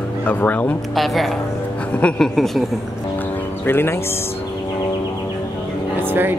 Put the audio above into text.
Of Realm? Of Realm. Really nice. It's very